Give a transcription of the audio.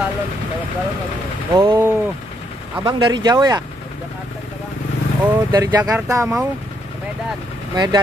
Galon, lewat galon lagi. Oh, abang dari jauh ya? Dari Jakarta kita, Bang. Oh, dari Jakarta mau? Ke Medan. Medan.